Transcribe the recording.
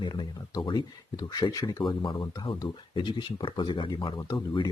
ನಿರ್ಣಯನ ತಗೊಳ್ಳಿ. ಇದು ಶೈಕ್ಷಣಿಕವಾಗಿ ಮಾಡುವಂತಹ ಒಂದು ಎಜುಕೇಷನ್ ಪರ್ಪಸ್ಗಾಗಿ ಮಾಡುವಂತಹ ಒಂದು ವಿಡಿಯೋ.